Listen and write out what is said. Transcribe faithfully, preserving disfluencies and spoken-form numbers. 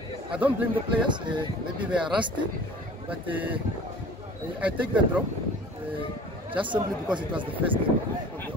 I don't blame the players. Uh, maybe they are rusty, but uh, I take the draw uh, just simply because it was the first game of the,